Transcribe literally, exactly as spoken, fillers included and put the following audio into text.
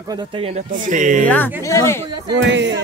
Cuando esté viendo esto. Sí. Mira, pues.